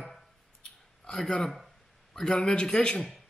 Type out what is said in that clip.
I got an education.